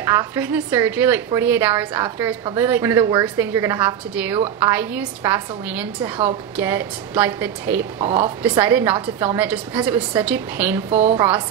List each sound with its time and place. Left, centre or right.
0.0 s a woman's voice: centre
10.9 s a woman's voice: right
11.1 s a woman's voice: centre